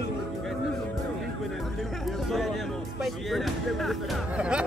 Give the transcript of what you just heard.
Spicy.